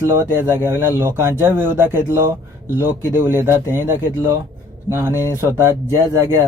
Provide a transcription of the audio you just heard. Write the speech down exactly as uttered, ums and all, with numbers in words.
त्या जाग्या वयल्यान लोकांचे वेव दाखयतलो, लोक कितें उलयता तेंय दाखयतलो आनी स्वता ज्या जाग्यार.